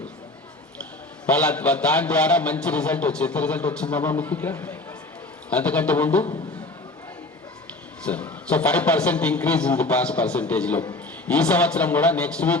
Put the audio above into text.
వాళ్ళ దాని ద్వారా మంచి రిజల్ట్ వచ్చింది. ఎంత రిజల్ట్ వచ్చిందమ్మా మీకు ఇక్కడ అంతకంటే ముందు? సో 5% ఇంక్రీజ్ ఉంది పాస్ పర్సంటేజ్లో. ఈ సంవత్సరం కూడా నెక్స్ట్ వీక్.